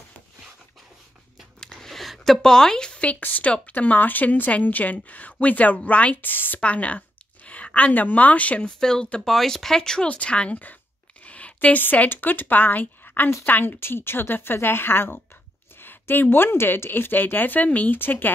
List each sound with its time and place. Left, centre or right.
1.6 s a sound: centre
1.9 s a sound: centre
2.4 s speech: centre
3.2 s speech: left
6.2 s speech: left
6.6 s speech: left
8.6 s speech: centre
10.0 s speech: left
11.2 s a sound: left
11.8 s speech: left
13.7 s speech: left
17.9 s speech: left